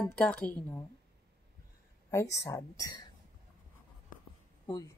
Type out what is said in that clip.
Ka, Kino? Are you sad? Uy.